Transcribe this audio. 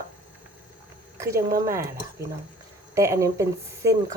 คือยังมาม่าล่ะพี่น้อง แต่อันนี้มันเป็นเส้น